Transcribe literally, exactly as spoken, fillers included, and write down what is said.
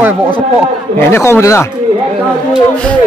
Ne ko mu na.